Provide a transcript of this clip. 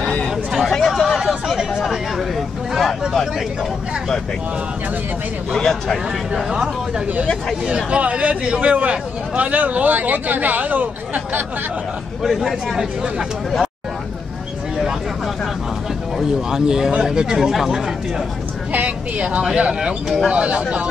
睇一張一張先嚟㗎啦。都係頂到，都係頂到，要一齊轉嘅。要一齊轉啊！哇！呢一條咩喂？哇！呢度攞景啊喺度。我哋呢一次可以玩嘢啊，有得轉凳啊！輕啲啊，嗬。兩個啊。